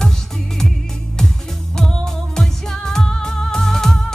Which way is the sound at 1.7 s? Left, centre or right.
Centre.